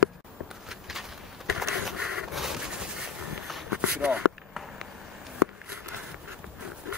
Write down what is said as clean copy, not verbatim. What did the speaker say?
Bra.